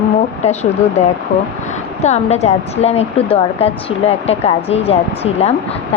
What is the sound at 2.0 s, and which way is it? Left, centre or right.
Speech, left.